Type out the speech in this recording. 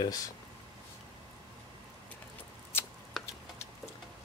This.